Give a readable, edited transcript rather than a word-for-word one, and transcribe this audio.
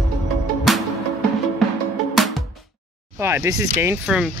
Hi, this is Dean from